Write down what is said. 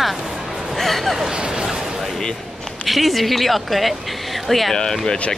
It is really awkward. Oh yeah. Yeah, and we're checking.